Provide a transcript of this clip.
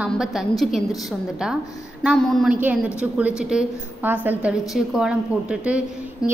3:55க்கு எந்திரிச்சு வந்துட்டா. நான் 3 மணிக்கே எந்திரிச்சு குளிச்சுட்டு வாசல் தெளித்து கோலம் போட்டுட்டு இங்கே.